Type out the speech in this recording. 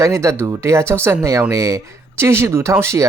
ိုက်နှစ်သက်သူ162ယောက်နဲ့ကြည့်ရှုသူ1800။